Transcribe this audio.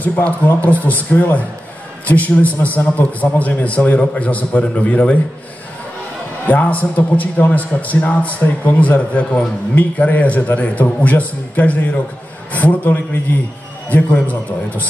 Připátku naprosto skvěle. Těšili jsme se na to samozřejmě celý rok, až zase pojedeme do Výravy. Já jsem to počítal dneska 13. koncert jako v mý kariéře tady, je to úžasný, každý rok, furt tolik lidí, děkujem za to, je to.